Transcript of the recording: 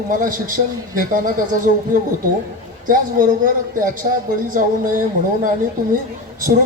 तुम्हाला शिक्षण घेताना त्याचा जो उपयोग होतो, त्याचबरोबर त्याच्या बळी जाऊ नये म्हणून आणि तुम्ही सुरू.